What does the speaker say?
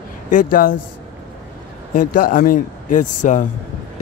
It does. It does. I mean, it's.